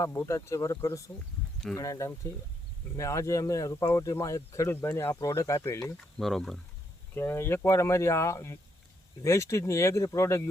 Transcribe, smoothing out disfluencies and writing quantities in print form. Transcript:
બોટાદથી work કરું છું ઘણા ટાઈમથી. મેં આજે અમે રૂપાવટીમાં એક ખેડૂત ભાઈને આ પ્રોડક્ટ આપેલી. કે એકવાર અમારી આ વેસ્ટેજની એગ્રી પ્રોડક્ટ.